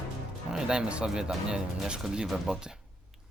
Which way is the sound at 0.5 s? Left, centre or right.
Right.